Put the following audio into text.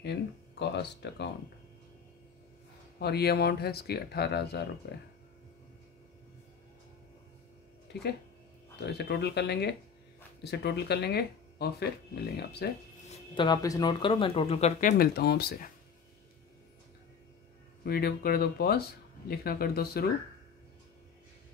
In cost account, और ये amount है इसकी 18,000 रुपये। ठीक है, तो इसे टोटल कर लेंगे, इसे टोटल कर लेंगे और फिर मिलेंगे आपसे। तो आप इसे नोट करो, मैं टोटल करके मिलता हूँ आपसे। वीडियो को कर दो पॉज, लिखना कर दो शुरू।